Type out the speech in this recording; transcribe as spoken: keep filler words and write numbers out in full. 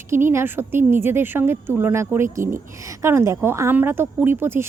কিনি না, সত্যি নিজেদের সঙ্গে তুলনা করে কিনি। কারণ দেখো, আমরা তো কুড়ি পঁচিশ।